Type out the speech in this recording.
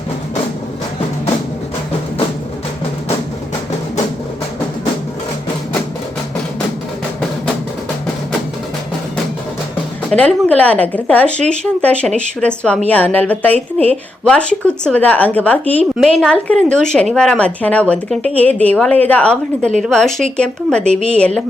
ನೆಲಮಂಗಲ ನಗರದ ಶ್ರೀಶಾಂತ ಶನೇಶ್ವರ ಸ್ವಾಮಿಯ 45ನೇ ವಾರ್ಷಿಕೋತ್ಸವದ ಅಂಗವಾಗಿ ಮೇ 4ರಂದು ಶನಿವಾರ ಮಧ್ಯಾಹ್ನ 1 ಗಂಟೆಗೆ ದೇವಾಲಯದ ಆವರಣದಲ್ಲಿರುವ ಶ್ರೀ ಕೆಂಪಮ್ಮ ದೇವಿ ಯಲ್ಲಮ್ಮ.